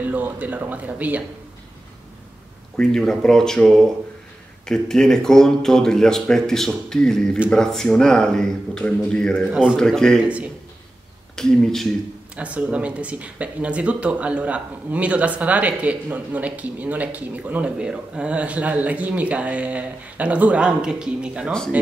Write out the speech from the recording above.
Dell'aromaterapia. Quindi un approccio che tiene conto degli aspetti sottili, vibrazionali, potremmo dire, oltre che chimici. Assolutamente sì. Beh, innanzitutto, allora, un mito da sfatare è che non è chimico, non è vero. La chimica è... la natura anche è chimica, no? Sì.